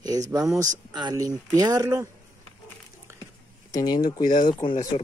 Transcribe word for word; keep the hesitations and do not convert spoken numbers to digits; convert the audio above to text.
Es vamos a limpiarlo, teniendo cuidado con las